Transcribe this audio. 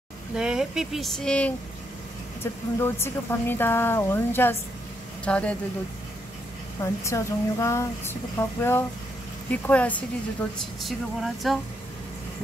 네, 해피피싱 제품도 취급합니다. 원샷 자대들도 많죠. 종류가 취급하고요. 비코야 시리즈도 취급을 하죠.